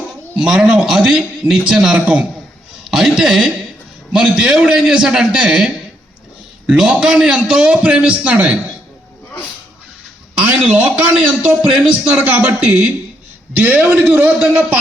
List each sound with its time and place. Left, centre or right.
0.3 s a man's voice: centre
10.7 s a man's voice: right